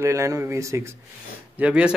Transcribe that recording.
Line में V6। जब ये।